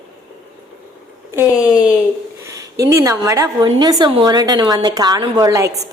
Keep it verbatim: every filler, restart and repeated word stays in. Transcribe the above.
ഏ ഇനി നമ്മുടെ പൊന്നൂസും മോനോട്ടനും വന്ന് കാണുമ്പോഴുള്ള.